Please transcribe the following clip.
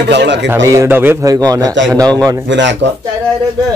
Thằng đi đầu bếp hơi ngon đấy, nấu ngon đấy. ມື້ໜ້າກໍ